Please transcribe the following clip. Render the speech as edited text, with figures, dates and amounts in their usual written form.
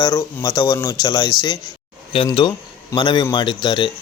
ಮತವನ್ನು ಚಲಾಯಿಸಿ ಎಂದು ಮನವಿ ಮಾಡಿದ್ದಾರೆ.